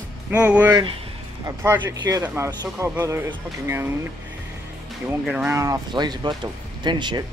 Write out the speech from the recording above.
More wood. A project here that my so-called brother is working on. He won't get around off his lazy butt to finish it.